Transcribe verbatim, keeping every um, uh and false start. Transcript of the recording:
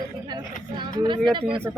দু বিঘা তিন শতাংশ।